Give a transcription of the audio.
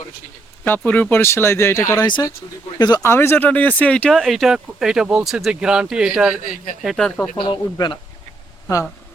কাপড়ের উপরে সেলাই দিয়ে এটা করা হয়েছে। কিন্তু আমি যেটা নিয়েছি এইটা এইটা এইটা বলছে যে গ্যারান্টি, এটার কখনো উঠবে না। হ্যাঁ।